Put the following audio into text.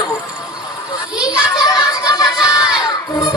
ঠিক আছে মাস্টারমশাই।